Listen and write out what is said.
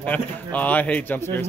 Oh, I hate jump scares.